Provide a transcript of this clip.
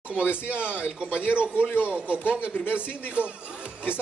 Como decía el compañero Julio Cocón, el primer síndico, quizá.